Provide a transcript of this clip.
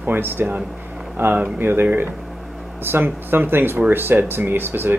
Points down. You know, there some things were said to me specifically.